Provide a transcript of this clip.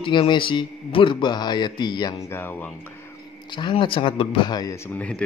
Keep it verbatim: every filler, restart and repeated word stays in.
Tinggal Messi, berbahaya tiang gawang. Sangat-sangat berbahaya sebenarnya.